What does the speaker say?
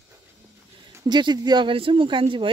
जेठी दिदी अगाडि छु, म कान्छी भएँ।